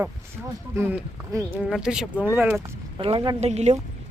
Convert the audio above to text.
അങ്ങനത്തെ ഒരു ശബ്ദം. നമ്മൾ വെള്ളം കണ്ടെങ്കിലും.